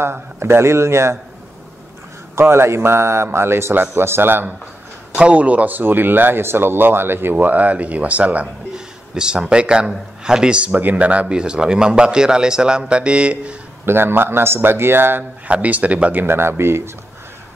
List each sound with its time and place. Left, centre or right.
0.0 s a man's voice: right
2.3 s a man's voice: right
5.1 s a man's voice: right
13.8 s speech: right
15.4 s speech: right